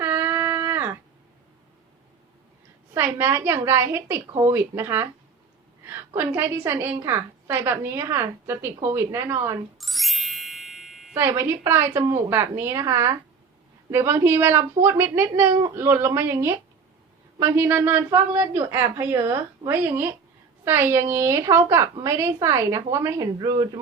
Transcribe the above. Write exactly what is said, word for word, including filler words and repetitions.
ค่ะ ใส่แมสอย่างไรให้ติดโควิดนะคะ คนไข้ดิฉันเองค่ะ ใส่แบบนี้ค่ะ จะติดโควิดแน่นอน ใส่ไว้ที่ปลายจมูกแบบนี้นะคะ หรือบางทีเวลาพูดมิดนิดนึงหล่นลงมาอย่างนี้ บางทีนอนๆฟอกเลือดอยู่แอบเพเยอไว้อย่างนี้ ใส่อย่างนี้เท่ากับไม่ได้ใส่นะ เพราะว่ามันเห็นรูจ